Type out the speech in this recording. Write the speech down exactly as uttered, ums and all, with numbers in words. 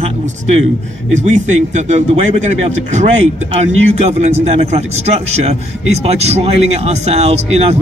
To do is we think that the, the way we're going to be able to create our new governance and democratic structure is by trialling it ourselves in our.